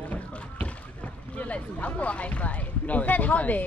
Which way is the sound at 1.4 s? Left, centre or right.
Left.